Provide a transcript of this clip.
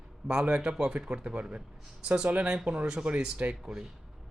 ভালো একটা প্রফিট করতে পারবেন। সো চলেন আমি 1500 করে স্ট্রাইক করি।